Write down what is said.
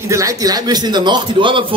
Die Leute müssen in der Nacht in die Arbeit fahren.